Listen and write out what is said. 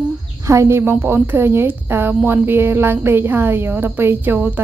ហើយនេះបងប្អូនឃើញទេ មាន់វាឡើងដេកហើយ ដល់ពេលចូលទៅ។